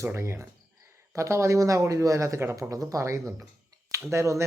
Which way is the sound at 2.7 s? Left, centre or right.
Right.